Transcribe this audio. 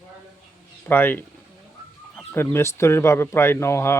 প্রায় আপনার মিস্ত্রির ভাবে প্রায় 9।